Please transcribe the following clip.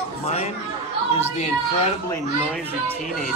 Mine is the incredibly noisy teenager.